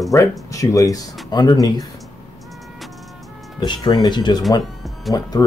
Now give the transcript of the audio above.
Red shoelace underneath the string that you just went through.